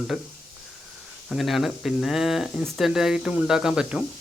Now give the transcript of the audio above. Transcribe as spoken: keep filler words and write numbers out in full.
അങ്ങനെയാണ്. പിന്നെ ഇൻസ്റ്റന്റായിട്ടും ഉണ്ടാക്കാൻ പറ്റും.